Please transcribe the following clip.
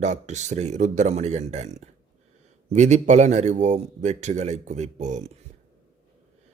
Doctor Sri Rudramanikandan. விதிப்பலன் அறிவோம், வெற்றிகளை குவிப்போம்.